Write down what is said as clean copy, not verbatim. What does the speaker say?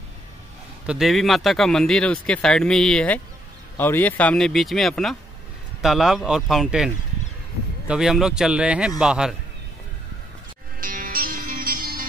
तो देवी माता का मंदिर है, उसके साइड में ही ये है, और ये सामने बीच में अपना तालाब और फाउंटेन। तो अभी हम लोग चल रहे हैं बाहर।